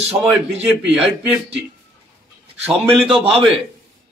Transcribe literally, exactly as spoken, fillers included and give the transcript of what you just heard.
সময় BJP IPFT সম্মিলিতভাবে।